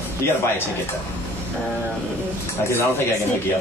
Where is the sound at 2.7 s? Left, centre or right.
Left.